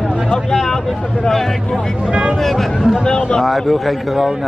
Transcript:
Ook jij houdt niet van corona. Nee, ik wil geen corona hebben. Maar hij wil geen corona.